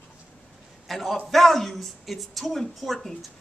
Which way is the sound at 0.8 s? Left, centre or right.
Centre.